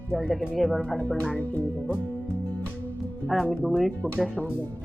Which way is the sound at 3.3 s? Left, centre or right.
Centre.